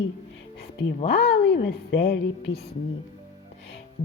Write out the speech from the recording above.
Співали веселі пісні.